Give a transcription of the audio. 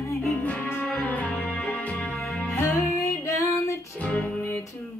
Hurry down the chimney tonight.